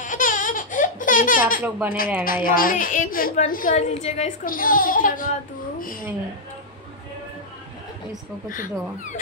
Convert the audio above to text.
Please आप लोग बने रहना यार। एक मिनट बंद कर दीजिएगा, इसको म्यूजिक लगा दूँ। नहीं, इसको कुछ दो।